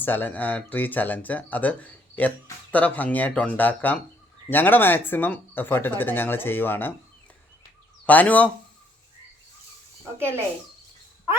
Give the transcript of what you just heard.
Tree challenge. അത് എത്ര ഭംഗിയായിട്ട് ഉണ്ടാക്കാം, ഞങ്ങളുടെ മാക്സിമം എഫേർട്ട് എടുത്തിട്ട് ഞങ്ങൾ ചെയ്യുവാണ്. ഫാനുവോ? ഓക്കെ അല്ലേ?